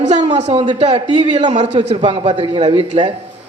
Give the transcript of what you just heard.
ரம்ஜான் மாதம் வந்துட்டா டிவி எல்லாம் மறைச்சு வச்சிருப்பாங்க, பார்த்துருக்கீங்களா வீட்டில்?